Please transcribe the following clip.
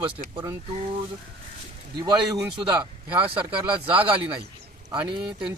बसलेत, परंतु दिवाळीहून सुद्धा ह्या सरकारला जाग आली नाही आणि.